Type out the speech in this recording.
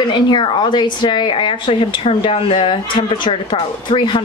Been in here all day today. I actually had turned down the temperature to about 300.